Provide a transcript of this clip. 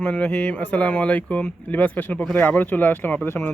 রহিম, আসসালামু আলাইকুম। লিবাস ফ্যাশনের পক্ষ থেকে আবারও চলে আসলাম আপনাদের সামনে।